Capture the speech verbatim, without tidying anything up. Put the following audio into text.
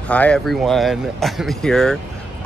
Hi everyone, I'm here.